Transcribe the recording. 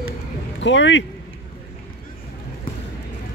Corey.